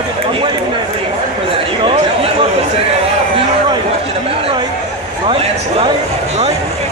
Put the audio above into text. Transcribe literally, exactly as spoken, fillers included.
I'm waving at you. For that, you can tell that one was taking a lot of power, no question about it. Right, right, right, right.